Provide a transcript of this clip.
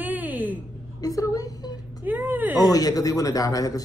Is it a wig? Yeah. Oh yeah, because they wouldn't have dyed her hair because